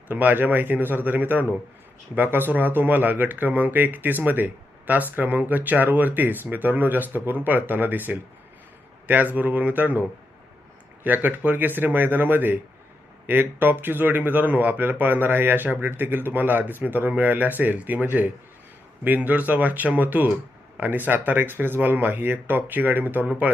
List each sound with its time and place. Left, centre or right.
0.1 s speech: right